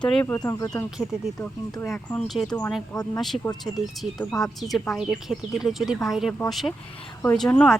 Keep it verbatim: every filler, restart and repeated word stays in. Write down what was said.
ভিতরেই প্রথম প্রথম খেতে দিত, কিন্তু এখন যেহেতু অনেক বদমাশি করছে দেখছি, তো ভাবছি যে বাইরে খেতে দিলে যদি বাইরে বসে, ওই জন্য।